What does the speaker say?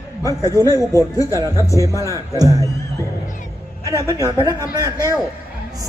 มันก็อยู่ในอุบลคือกันล่ะครับเขมราชก็ได้ อันนั้นมันหย่อนไปทั้งอำนาจแล้ว